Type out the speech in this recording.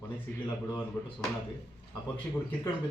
ಕೊನೆಗೆ ಸಿಗಲಿಲ್ಲ ಬಿಡು ಅಂದ್ಬಿಟ್ಟು ಸುಮ್ಮನಾದ್ವಿ. ಆ ಪಕ್ಷಿಗಳು ಕಿತ್ಕೊಂಡು.